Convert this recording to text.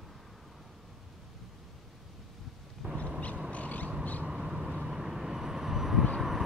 (no speech)